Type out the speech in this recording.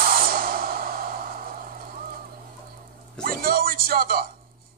We know each other.